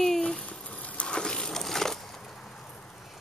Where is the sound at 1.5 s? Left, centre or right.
Centre.